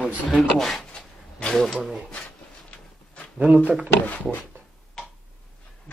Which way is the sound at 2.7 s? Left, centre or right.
Left.